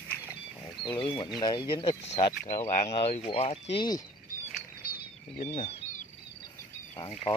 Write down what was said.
Cái lưới mình đây dính ít sạch các bạn ơi, quá chí dính nè bạn coi.